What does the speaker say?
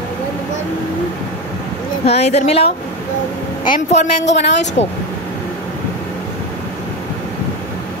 हाँ इधर मिलाओ, M for mango बनाओ इसको।